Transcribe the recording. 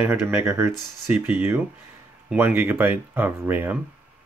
900 megahertz CPU, 1 gigabyte of RAM.